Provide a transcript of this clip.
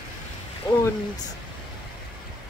Und.